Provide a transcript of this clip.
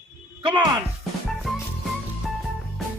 Come on.